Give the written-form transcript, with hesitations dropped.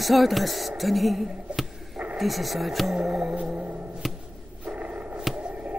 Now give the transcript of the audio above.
Our destiny. This is our joy.